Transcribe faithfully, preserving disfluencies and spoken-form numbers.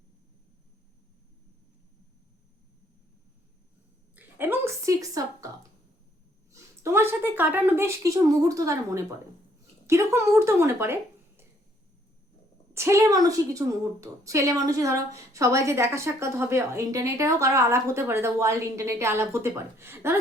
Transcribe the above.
এবং six of cup. তোমার সাথে কাটানো বেশ কিছু মুহূর্ত তার মনে পড়ে। কীরকম মুহূর্ত মনে পড়ে? ছেলে মানুষই কিছু মুহূর্ত। ছেলে মানুষই ধরো সবাই যে দেখা সাক্ষাৎ হবে, ইন্টারনেটেও কারো আলাপ হতে পারে, the world ইন্টারনেটে আলাপ হতে পারে। ধরো।